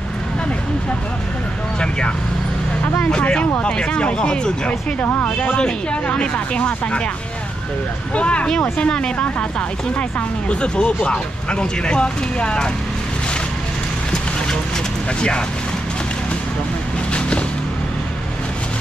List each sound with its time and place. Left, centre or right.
1.8 s speech: centre
5.0 s speech: left
6.0 s speech: left
8.1 s speech: left
10.5 s speech: left
15.1 s speech: centre